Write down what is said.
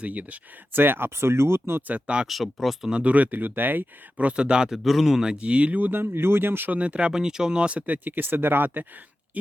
Заїдеш. Це абсолютно, це так, щоб просто надурити людей, просто дати дурну надію людям, що не треба нічого вносити, тільки сидерати.